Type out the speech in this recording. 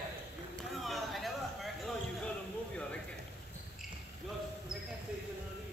No, I never. My racket. No, you got to move your racket. Your racket stationary.